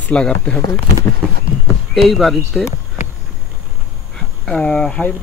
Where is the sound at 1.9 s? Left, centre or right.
Centre.